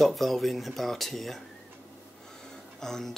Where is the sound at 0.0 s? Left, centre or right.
Centre.